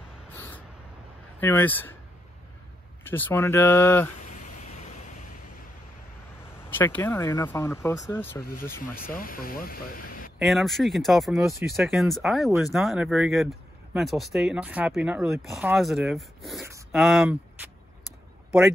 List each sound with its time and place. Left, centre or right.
0.3 s crow: centre
1.4 s speech: centre
3.0 s speech: centre
4.3 s vehicle: left
6.7 s speech: centre
8.9 s speech: left
10.4 s speech: centre